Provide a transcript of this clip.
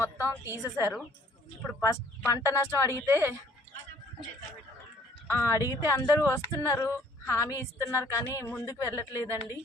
మొత్తం తీసేశారు. ఇప్పుడు పంట నష్టం అడిగితే అందరూ వస్తున్నారు, హామీ ఇస్తున్నారు, కానీ ముందుకు వెళ్ళట్లేదండి.